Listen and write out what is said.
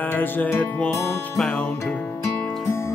Eyes at once found her.